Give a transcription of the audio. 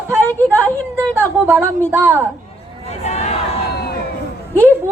살기가 힘들다고 말합니다. 이